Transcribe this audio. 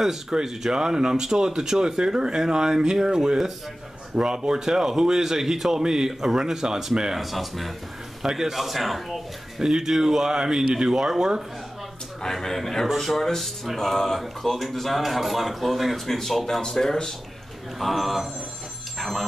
This is Crazy John, and I'm still at the Chiller Theater, and I'm here with Rob Oertel, who is, he told me, a Renaissance man. Renaissance man. I guess about town. You do, I mean, you do artwork? I'm an airbrush artist, clothing designer. I have a line of clothing that's being sold downstairs. I have my